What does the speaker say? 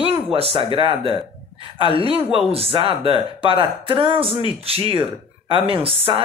Língua sagrada, a língua usada para transmitir a mensagem.